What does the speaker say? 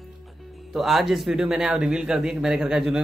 तो आज इस वीडियो मैंने आप रिवील कर दिया कि मेरे घर का जो।